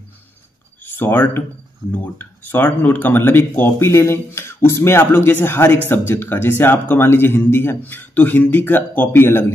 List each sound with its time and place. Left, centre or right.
0.8 s speech: left